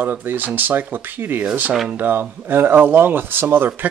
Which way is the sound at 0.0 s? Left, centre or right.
Right.